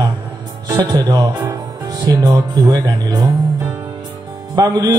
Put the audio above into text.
ဆၢထၢၣ်ဒီးဆ့ၣ်နီၤက့ၤဝဲဒၣ်န့ၣ်လီၤ. ဘၣ်မနုၤ